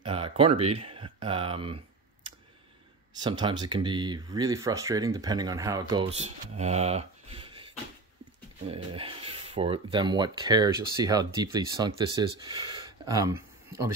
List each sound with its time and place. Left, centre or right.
0.0 s speech: centre
3.2 s speech: centre
8.6 s speech: centre